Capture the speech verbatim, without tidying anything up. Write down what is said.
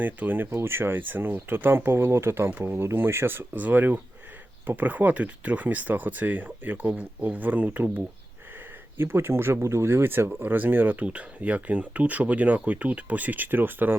Не то, не виходить. Ну, то там повело, то там повело. Думаю, зараз зварю, поприхватую тут в трьох містах оцей, як об- обверну трубу. І потім вже буду дивитися розмір тут, як він тут, щоб одинаковий, тут, по всіх чотирьох сторонах.